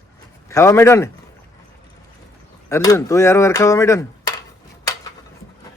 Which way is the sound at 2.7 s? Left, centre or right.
Centre.